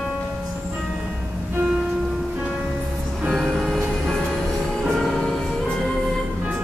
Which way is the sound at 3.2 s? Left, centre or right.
Centre.